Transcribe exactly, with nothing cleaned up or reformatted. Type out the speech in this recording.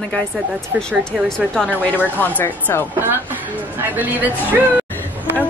The guy said that's for sure Taylor Swift on her way to her concert, so. Uh, I believe it's true. Okay.